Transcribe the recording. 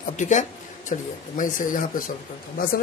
अब ठीक है, चलिए तो मैं इसे यहाँ पे सॉल्व करता हूँ। बात समझ।